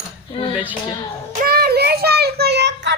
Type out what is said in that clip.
Удочки. Мам, я.